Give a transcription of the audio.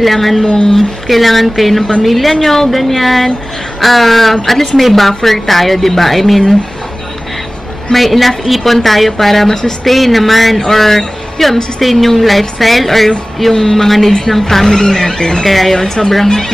Kailangan kayo ng pamilya nyo, ganyan. At least may buffer tayo, 'di ba? I mean, may enough ipon tayo para masustain naman or yun, masustain yung lifestyle or yung mga needs ng family natin. Kaya yun, sobrang